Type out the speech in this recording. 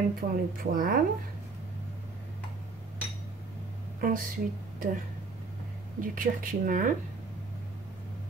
Pour le poivre. Ensuite, du curcuma.